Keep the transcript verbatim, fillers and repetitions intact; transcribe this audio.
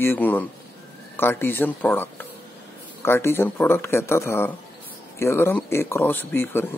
गुणन, Cartesian product. Cartesian product कहता था कि अगर हम ए क्रॉस बी करें।